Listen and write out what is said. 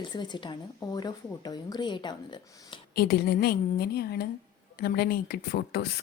വെച്ചിട്ടാണ് ഓരോ ഫോട്ടോയും ക്രിയേറ്റ് ആവുന്നത്. ഇതിൽ നിന്ന് എങ്ങനെയാണ് നമ്മുടെ നേക്കഡ് ഫോട്ടോസ്